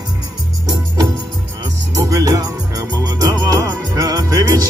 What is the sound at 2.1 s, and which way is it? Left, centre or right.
Music, right.